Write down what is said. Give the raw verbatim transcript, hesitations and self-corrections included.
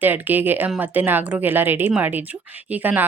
ಅಡುಗೆಗೆ ಮತ್ತು ನಾಗರಿಗೆಲ್ಲ ರೆಡಿ ಮಾಡಿದರು. ಈಗ.